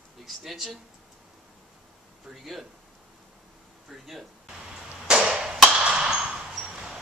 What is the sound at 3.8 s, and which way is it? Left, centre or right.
Speech, centre.